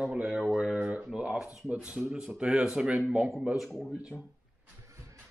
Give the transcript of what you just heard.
Jeg vil lave noget aftensmad tidligt, så det her er simpelthen en Mongo Madskole video.